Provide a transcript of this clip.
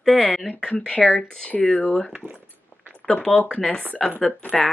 Thin compared to the bulkness of the bag.